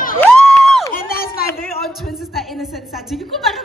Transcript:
And that's my very own twin sister, Innocent Sati.